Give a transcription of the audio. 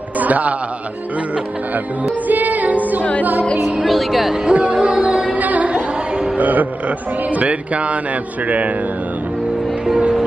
No, it's really good. VidCon Amsterdam.